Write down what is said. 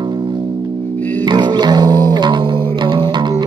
He is Lord of